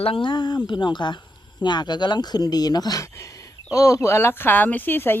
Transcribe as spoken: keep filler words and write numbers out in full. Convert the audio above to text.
ำลังงามพี่น้องค่ะหญ้าก็กำลังขึ้นดีเนาะค่ะ โอ้ผู้อารักขาเมซี่สาย